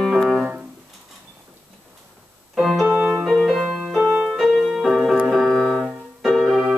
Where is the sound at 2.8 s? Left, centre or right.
Right.